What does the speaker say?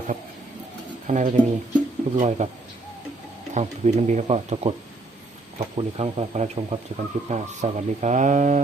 ครับ ข้างในก็จะมีรูปรอยกับ ทางวินบีแล้วก็จะกด ขอบคุณอีกครั้งสำหรับการรับชมครับเจอกันคลิปหน้า สวัสดีครับ